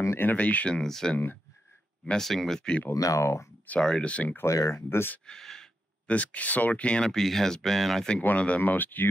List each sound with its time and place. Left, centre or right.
0.2 s speech: left
0.7 s speech: centre
1.1 s speech: left
2.0 s speech: centre
2.9 s speech: left
3.8 s speech: centre
4.5 s speech: left
5.2 s speech: centre
6.0 s speech: left
7.1 s speech: centre
8.4 s speech: left